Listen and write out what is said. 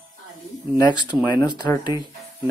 Next -30.